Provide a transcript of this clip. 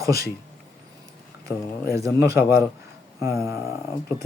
খুশি। তো এর জন্য সবার প্রতি।